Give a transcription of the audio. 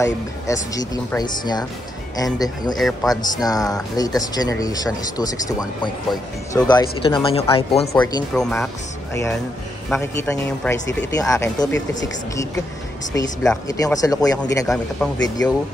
SGD yung price niya. And yung AirPods na latest generation is 261.40. So guys, ito naman yung iPhone 14 Pro Max. Ayan, makikita niyo yung price dito. Ito yung akin, 256 gig space black. Ito yung kasalukuyan kong ginagamit na pang video.